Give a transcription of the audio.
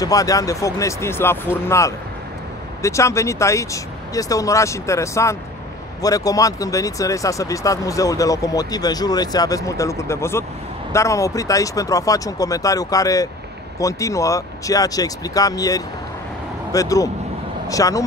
Ceva de ani de foc nestins la Furnale. De ce am venit aici? Este un oraș interesant. Vă recomand când veniți în Reșița să vizitați Muzeul de Locomotive. În jurul Reșiței aveți multe lucruri de văzut, dar m-am oprit aici pentru a face un comentariu care continuă ceea ce explicam ieri pe drum. Și anume,